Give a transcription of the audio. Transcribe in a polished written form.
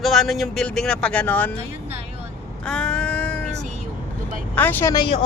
Gawa nun yung building na pag ganon. Ayun na yun. Ah. Museum, Dubai. Ah, siya na yun.